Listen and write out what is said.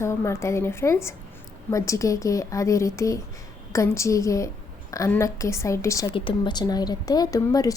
Serve ಮಾಡ್ತಾಯಿದ್ದೀನಿ friends. ಮಜ್ಜಿಗೆಗೆ, ಅದೇ ರೀತಿ ಗಂಜಿಗೆ, ಅನ್ನಕ್ಕೆ ಸೈಡ್ ಡಿಶ್ ಆಗಿ ತುಂಬ ಚೆನ್ನಾಗಿರುತ್ತೆ, ತುಂಬ ರುಚಿ.